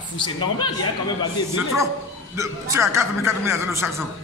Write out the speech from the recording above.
C'est normal, il y a quand même. C'est trop. Tu as 4000, 4000 chaque jour.